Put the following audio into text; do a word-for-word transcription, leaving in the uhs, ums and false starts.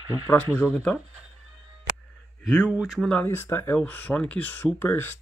Vamos pro próximo jogo então. E o último na lista é o Sonic Super.